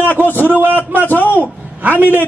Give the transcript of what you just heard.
को सुरुवातमा छौँ। हामीले।